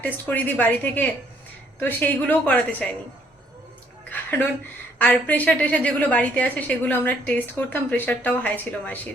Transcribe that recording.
Test করিয়ে দিই বাড়ি থেকে, তো সেইগুলোও করাতে চাইনি, কারণ আর প্রেশার টেশার যেগুলো বাড়িতে আছে সেগুলো আমরা টেস্ট করতাম, প্রেশারটাও হাই ছিল মাসির।